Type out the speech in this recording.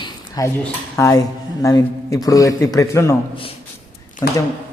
Hi జోష్. Hi Naveen, ఇప్పుడు ఎట్లున్నావు కొంచెం?